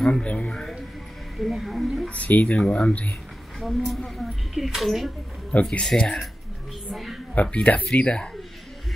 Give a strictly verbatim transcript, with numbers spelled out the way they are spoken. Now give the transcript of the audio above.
Hambre, amor. ¿Tienes hambre? Sí, tengo hambre. Vamos, ¿qué quieres comer? Lo que sea. Papitas fritas.